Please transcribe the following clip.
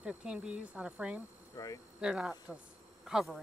15 bees on a frame. Right. They're not just covering.